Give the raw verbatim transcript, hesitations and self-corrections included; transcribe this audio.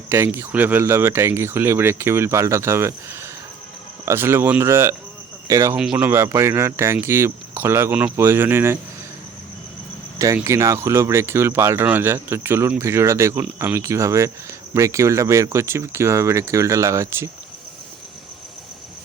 ট্যাঙ্কি খুলে ফেলতে হবে, ট্যাঙ্কি খুলে ব্রেক কেবিল পাল্টাতে হবে। আসলে বন্ধুরা, এরকম কোনো ব্যাপারই না, ট্যাঙ্কি খোলার কোনো প্রয়োজনই নেই, ট্যাঙ্কি না খুলেও ব্রেক কেবিল পাল্টানো যায়। তো চলুন ভিডিওটা দেখুন, আমি কিভাবে ব্রেক কেবিলটা বের করছি, কীভাবে ব্রেক কেবিলটা লাগাচ্ছি।